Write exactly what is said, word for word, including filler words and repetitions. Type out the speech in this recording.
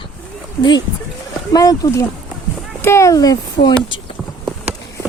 Дивіться, в мене тут є телефончик.